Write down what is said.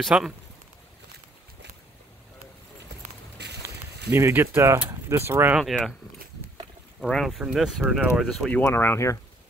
Something? Need me to get this around? Yeah. Around from this or no? Or is this what you want around here?